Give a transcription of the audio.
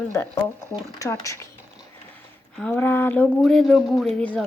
O kurczaczki. Dobra, do góry, do góry, widzowie.